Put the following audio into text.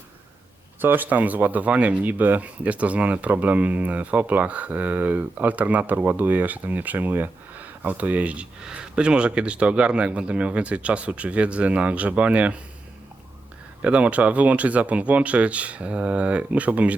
Coś tam z ładowaniem niby, jest to znany problem w Oplach. Alternator ładuje, ja się tym nie przejmuję, auto jeździ. Być może kiedyś to ogarnę, jak będę miał więcej czasu czy wiedzy na grzebanie. Wiadomo, trzeba wyłączyć zapłon, włączyć. Musiałbym iść.